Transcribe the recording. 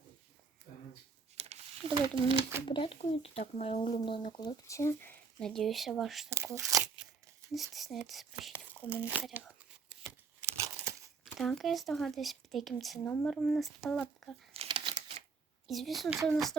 Давайте ми по порядку. І так, моя улюблена колекція. Надіюся, ваша також. Не стесняйтесь, пишіть в коментарях. Так, я здогадуюсь, під яким це номером у нас палатка. І, звісно, це у нас.